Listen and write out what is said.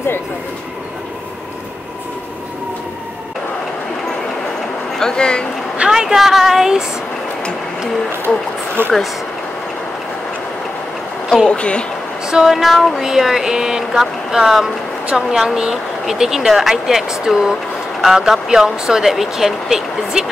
Okay. Hi guys. Oh, focus. Oh, okay. So now we are in Cheongnyangni. We're taking the ITX to Gapyeong so that we can take the zip